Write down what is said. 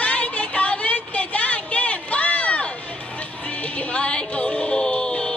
いてかぶってじゃんけんぽん。いきます。こう。